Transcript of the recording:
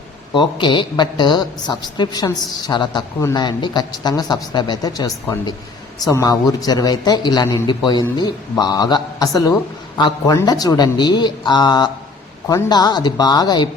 Okay, but subscriptions చాలా తక్కువ ఉన్నాయండి. ఖచ్చితంగా సబ్స్క్రైబ్ అయితే చేసుకోండి. సో మా ఊరు చెరువు అయితే ఇలా నిండిపోయింది బాగా. అసలు ఆ కొండ చూడండి, ఆ కొండ అది బాగా.